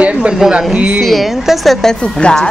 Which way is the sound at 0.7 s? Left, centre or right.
Right.